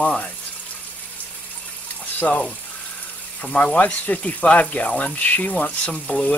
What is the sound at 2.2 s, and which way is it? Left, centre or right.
Speech, left.